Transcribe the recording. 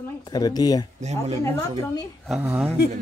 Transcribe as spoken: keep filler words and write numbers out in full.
Carretilla. Dejémosle el otro, mira. Ajá.